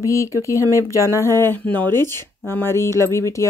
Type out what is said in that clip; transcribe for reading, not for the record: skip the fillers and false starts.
अभी क्योंकि हमें जाना है नॉरिच, हमारी लवी बिटिया।